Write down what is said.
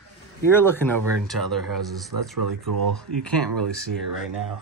You're looking over into other houses. That's really cool. You can't really see it right now.